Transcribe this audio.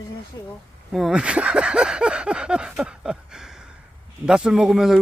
했어요. 낮술 먹으면서.